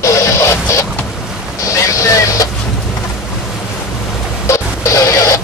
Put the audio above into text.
Same, same.